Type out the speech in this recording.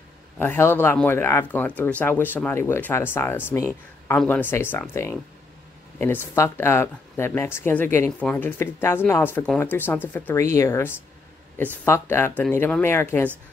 A hell of a lot more that I've gone through. So I wish somebody would try to silence me. I'm going to say something. And it's fucked up that Mexicans are getting $450,000 for going through something for 3 years. It's fucked up. The Native Americans